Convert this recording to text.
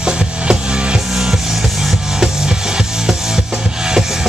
(no speech)